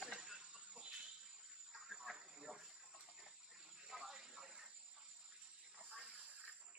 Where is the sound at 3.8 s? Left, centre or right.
Centre.